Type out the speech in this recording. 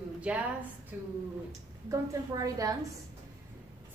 Jazz to contemporary dance.